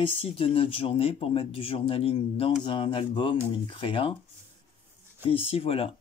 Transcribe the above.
Récit de notre journée pour mettre du journaling dans un album ou une créa. Et ici, voilà.